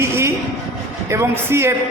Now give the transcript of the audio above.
এবং সিএফ।